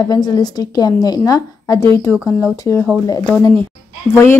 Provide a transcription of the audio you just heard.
Evangelistic Camp neihna a day 2 kan lo thlir ho leh dawn a ni. Vawiin.